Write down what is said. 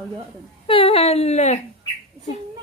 Alah.